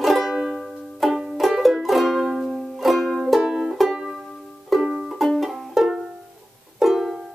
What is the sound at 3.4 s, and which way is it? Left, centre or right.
Music, centre.